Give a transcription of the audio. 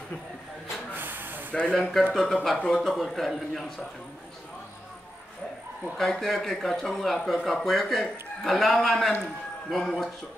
Kitail en ketido de patohdo pwe kitail en iang sapeng. Mwo kaidehk kasawih ahpw kapwehki kalahngan en mwomwohdiso.